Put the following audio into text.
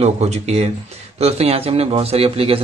Lock हो चुकी है। तो दोस्तों यहाँ से हमने बहुत सारी एप्लीकेशन।